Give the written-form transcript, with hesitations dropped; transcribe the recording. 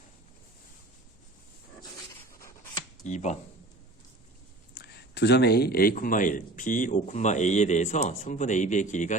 2번. 두 점 A, A,1, B, 5, A에 대해서 선분 AB의 길이가